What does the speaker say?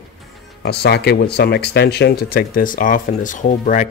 A socket with some extension to take this off, and this whole bracket.